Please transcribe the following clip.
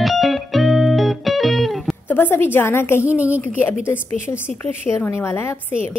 तो बस अभी जाना कहीं नहीं है क्योंकि अभी तो special secret share होने वाला है आपसे।